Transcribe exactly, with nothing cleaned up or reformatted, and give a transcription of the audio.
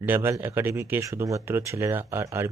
নেভাল একাডেমিকে শুধুমাত্র ছেলেরা আর আর্মি।